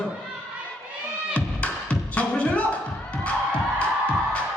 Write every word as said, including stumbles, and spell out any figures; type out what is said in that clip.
자, 소리 질러!